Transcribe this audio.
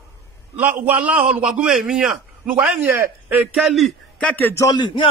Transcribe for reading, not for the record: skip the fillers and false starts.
Wa lahọ ne uwa gu mwẹ emwi iran, ne uwa rinmwian Kelly kẹkẹ Jolly, ne iran.